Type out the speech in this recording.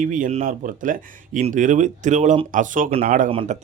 PVNR புரத்தில் இன்று இரவு திருவலம் அசோக் நாடக மன்றத்தில்.